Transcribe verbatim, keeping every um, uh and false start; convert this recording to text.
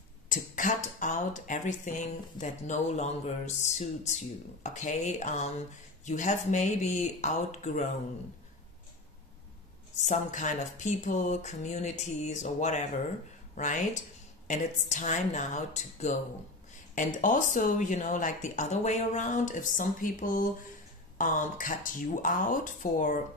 To cut out everything that no longer suits you, okay? Um, you have maybe outgrown some kind of people, communities, or whatever, right? And it's time now to go. And also, you know, like the other way around, if some people um, cut you out for